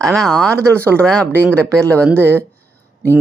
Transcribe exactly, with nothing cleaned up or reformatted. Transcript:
ஆனால் ஆறுதல் சொல்கிறேன் அப்படிங்கிற பேரில் வந்து. நீங்கள்.